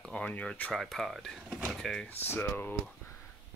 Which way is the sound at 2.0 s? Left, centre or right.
Left.